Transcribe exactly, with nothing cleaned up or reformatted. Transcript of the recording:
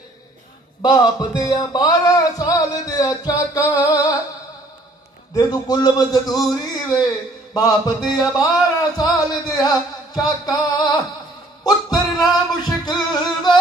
باپ دیا باراں سال دیا چاکا، دے توں کل مزدوری وے، باپ دیا باراں سال دیا چاکا، اترنا مشکل۔